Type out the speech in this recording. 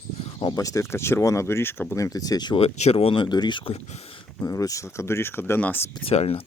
О, бачите, така червона доріжка, будемо йти цією червоною доріжкою. Будемо говорити, що така доріжка для нас спеціальна.